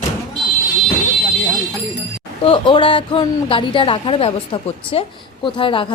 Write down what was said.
তো ওরা এখন গাড়িটা রাখার ব্যবস্থা করছে, কোথায় রাখা।